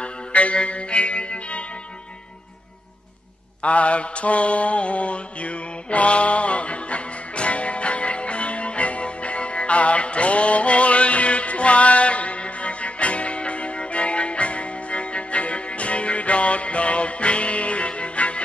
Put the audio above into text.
I've told you once, I've told you twice, if you don't love me.